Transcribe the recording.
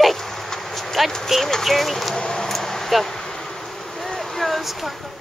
God damn it, Jeremy. Go. Yeah, this car.